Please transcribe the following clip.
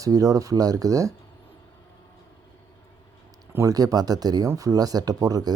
வீடோடு ஃபுல்லாக இருக்குது. உங்களுக்கே பார்த்தா தெரியும், ஃபுல்லாக செட்டப்போடு இருக்குது.